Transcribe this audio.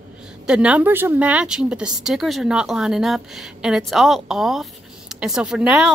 The numbers are matching, but the stickers are not lining up, and it's all off. And so for now,